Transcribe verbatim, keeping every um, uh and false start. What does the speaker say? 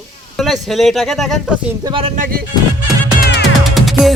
আসলে ছেলেটাকে দেখেন তো, চিনতে পারেন নাকি? কে?